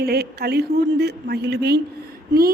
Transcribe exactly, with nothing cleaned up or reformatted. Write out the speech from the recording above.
களிகூர்ந்து மகிழுவேன். நீ.